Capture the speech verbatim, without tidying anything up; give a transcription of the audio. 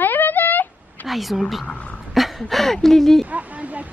Allez, venez. Ah, ils ont bu. Lily.